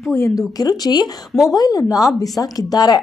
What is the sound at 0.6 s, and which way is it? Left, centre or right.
Speech, left.